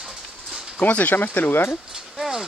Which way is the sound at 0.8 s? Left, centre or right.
Left.